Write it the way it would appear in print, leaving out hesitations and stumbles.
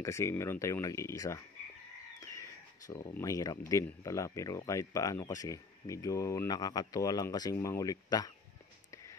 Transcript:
Kasi meron tayong nag-iisa. So mahirap din pala, pero kahit paano kasi medyo nakakatuwa lang kasing mangolekta.